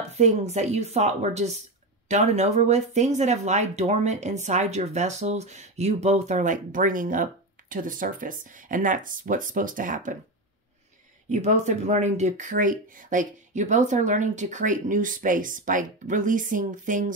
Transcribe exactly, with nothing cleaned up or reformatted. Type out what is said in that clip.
Things that you thought were just done and over with, things that have lied dormant inside your vessels, you both are like bringing up to the surface. And that's what's supposed to happen. You both are learning to create, like you both are learning to create new space by releasing things.